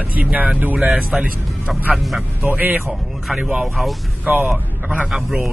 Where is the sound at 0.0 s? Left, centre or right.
Right.